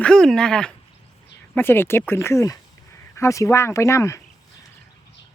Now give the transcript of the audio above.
ขึ้นนะคะ มันจะได้เก็บขึ้นคืน เฮาสิว่างไปนำ